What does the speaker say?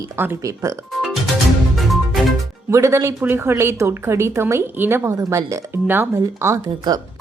அறிவிப்பு. விடுதலை புலிகளை தோற்கடித்தமை இனவாதமல்ல, நாமல் ஆதங்கம்.